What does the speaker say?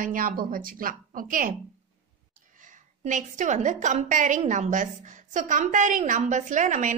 ஞாபகம் வச்சுக்கலாம். Okay, next வந்து comparing numbers. So comparing நம்பர்ஸில் நம்ம என்ன